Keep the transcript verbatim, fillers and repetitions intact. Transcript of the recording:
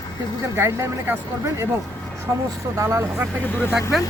ফেসবুকের গাইডলাইন মেনে কাজ করবেন এবং সমস্ত দালাল হকার থেকে দূরে থাকবেন।